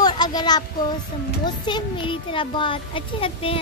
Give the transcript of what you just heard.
और अगर आपको समोसे मेरी तरह बहुत अच्छे लगते हैं।